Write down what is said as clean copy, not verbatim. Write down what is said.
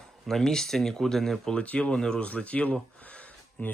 На місці, нікуди не полетіло, не розлетіло.